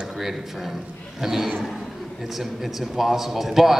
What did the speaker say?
I created for him. I mean, it's impossible. But.